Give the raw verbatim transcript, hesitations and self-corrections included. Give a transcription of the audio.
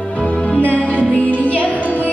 На крыльях.